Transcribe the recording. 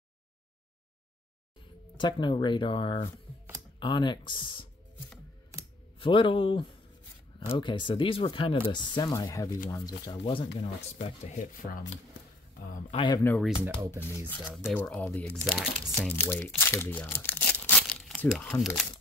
Techno Radar, Onyx, Flittle. Okay, so these were kind of the semi-heavy ones, which I wasn't going to expect to hit from. I have no reason to open these, though. They were all the exact same weight to the hundredth.